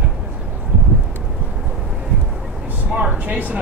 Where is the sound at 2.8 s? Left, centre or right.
Right.